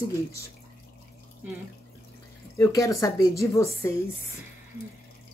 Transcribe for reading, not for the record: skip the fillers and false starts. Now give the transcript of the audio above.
Seguinte. Eu quero saber de vocês.